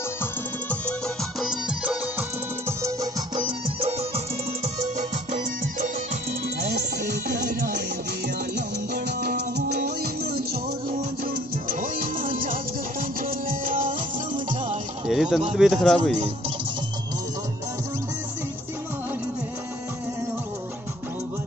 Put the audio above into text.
तेरी तबीयत खराब हुई।